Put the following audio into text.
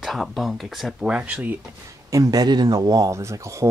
Top bunk, except we're actually embedded in the wall. There's like a hole.